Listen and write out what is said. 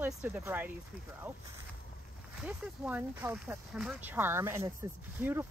List of the varieties we grow. This is one called September Charm, and it's this beautiful